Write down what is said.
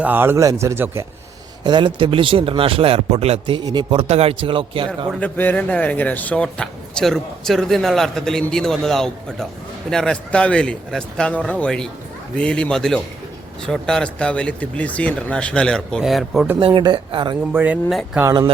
ആളുകളനുസരിച്ചൊക്കെ. ഏതായാലും തിബിലിസി ഇന്റർനാഷണൽ എയർപോർട്ടിലെത്തി. ഇനി പുറത്തെ കാഴ്ചകളൊക്കെ. എയർപോർട്ടിന്റെ പേര് തന്നെ ഭയങ്കര ഷോട്ട, ചെറുത് എന്നുള്ള അർത്ഥത്തിൽ ഇന്ത്യയിൽ നിന്ന് വന്നതാവും കേട്ടോ. പിന്നെ റസ്താവേലി, റസ്ത എന്ന് പറഞ്ഞാൽ വഴി, വേലി മതിലോ, ഷോട്ട റസ്താവേലി Tbilisi international airport. എയർപോർട്ടിൽ നിന്ന് അങ്ങോട്ട് ഇറങ്ങുമ്പോഴെന്നെ കാണുന്ന.